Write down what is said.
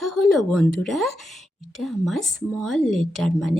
হলো বন্ধুরা, এটা আমার স্মল লেটার, মানে।